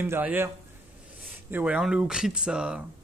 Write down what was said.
Derrière. Et ouais, hein, le crit, ça.